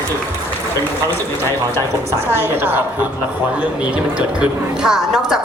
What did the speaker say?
เป็นความรู้สึกในใจของอาจารย์คมสันที่อยากจะขอบคุณละครเรื่องนี้ที่มันเกิดขึ้น ค่ะ นอกจาก